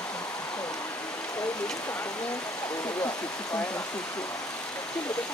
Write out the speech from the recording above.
成后，所以民法的呢，是自己去进行数据。这里的。